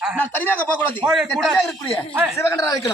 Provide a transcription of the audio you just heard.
நான் தனியாக போக கூடாது. போகக்கூடாது. இருக்கக்கூடிய சிவகண்டரா இருக்கணும்.